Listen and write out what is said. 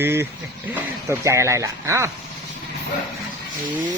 ตกใจอะไรล่ะ อ้าว